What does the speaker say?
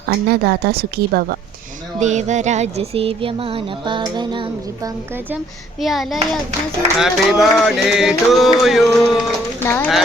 Annadata Sukhibhava. దేవరాజ్య సేవ్యమాన పావనాంఘ్రి Pankajam వ్యాలయజ్ఞ. Happy birthday to you.